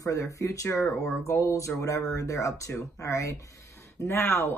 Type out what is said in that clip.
For their future or goals or whatever they're up to. All right. Now,